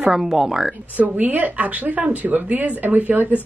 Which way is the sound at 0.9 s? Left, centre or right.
Right.